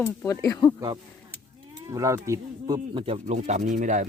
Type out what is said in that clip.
ปวดเอว ครับ เวลาติดปุ๊บมันจะลงต่ำนี้ไม่ได้